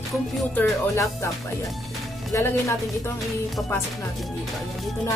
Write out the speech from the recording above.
Computer o laptop. Ayan. Ilalagay natin ito ang ipapasok natin dito. Ayan, dito.